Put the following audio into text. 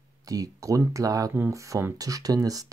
Die Grundlagen vom Tischtennis.